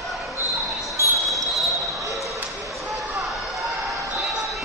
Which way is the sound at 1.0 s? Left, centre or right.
Right.